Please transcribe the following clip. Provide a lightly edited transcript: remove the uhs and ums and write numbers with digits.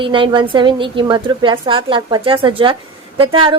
3917ની કિંમત રૂપિયા 7,50,000 તથા.